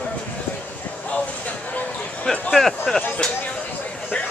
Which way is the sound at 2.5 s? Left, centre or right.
Centre.